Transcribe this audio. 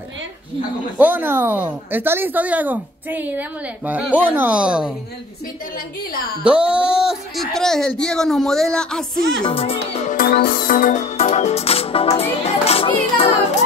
Uno. ¿Está listo, Diego? Sí, démosle. Va, uno. Peter Languila. Dos y tres. El Diego nos modela así.